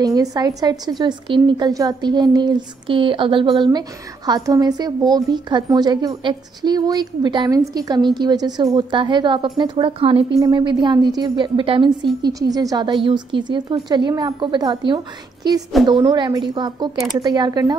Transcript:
देंगे। Side side से जो स्किन निकल जाती है नेल्स के अगल बगल में, हाथों में से, वो भी ख़त्म हो जाएगी। एक्चुअली वो एक विटामिन्स की कमी की वजह से होता है। तो आप अपने थोड़ा खाने पीने में भी ध्यान दीजिए, विटामिन सी की चीज़ें ज़्यादा यूज़ कीजिए। तो चलिए मैं आपको बताती हूँ कि इस दोनों रेमेडी को आपको कैसे तैयार करना है।